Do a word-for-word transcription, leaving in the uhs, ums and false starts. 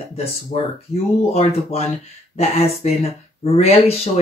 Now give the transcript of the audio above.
this work. You are the one that has been really showing.